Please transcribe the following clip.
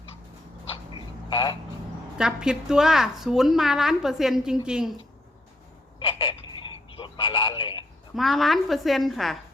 ฮะ จับผิดตัวศูนย์มาล้านเปอร์เซ็นต์จริง สุดมาล้านเลยอะ ๆ มาล้านเปอร์เซ็นต์ค่ะ